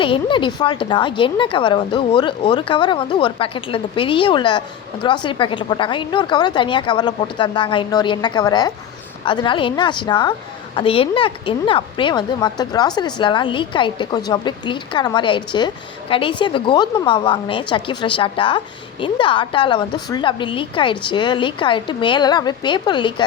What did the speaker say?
என்ன டிஃபால்ட்னா, எண்ணெய் கவரை வந்து ஒரு கவரை வந்து ஒரு பேக்கெட்டில் இந்த பெரிய உள்ள க்ராசரி பேக்கெட்டில் போட்டாங்க. இன்னொரு கவரை தனியாக கவரில் போட்டு தந்தாங்க, இன்னொரு எண்ணெய் கவரை. அதனால என்ன ஆச்சுன்னா, அந்த எண்ணெய் அப்படியே வந்து மற்ற க்ராசரிஸ்லலாம் லீக் ஆகிட்டு கொஞ்சம் அப்படியே லீக் ஆன மாதிரி ஆயிடுச்சு. கடைசி அந்த கோதுமை மாவு வாங்கினேன், சக்கி ஃப்ரெஷ் ஆட்டா. இந்த ஆட்டாவில் வந்து ஃபுல்லாக அப்படியே லீக் ஆகிடுச்சு. லீக் ஆகிட்டு மேலெல்லாம் அப்படியே பேப்பர் லீக்.